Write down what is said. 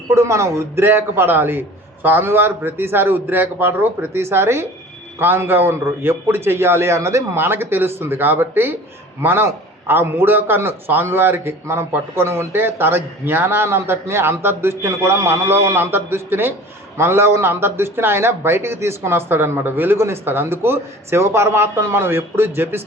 ఇప్పుడు మనం ఉద్రేకపడాలి. స్వామివారు ప్రతిసారి ఉద్రేకపడరు, ప్రతిసారి కామ్గా ఉండరు. ఎప్పుడు చెయ్యాలి అన్నది మనకు తెలుస్తుంది. కాబట్టి మనం ఆ మూడో కన్ను స్వామివారికి మనం పట్టుకొని ఉంటే తన జ్ఞానాన్నంతటిని, అంతర్దృష్టిని కూడా, మనలో ఉన్న అంతర్దృష్టిని ఆయన బయటికి తీసుకుని వస్తాడనమాట, వెలుగునిస్తాడు. అందుకు శివపరమాత్మను మనం ఎప్పుడు జపిస్తూ.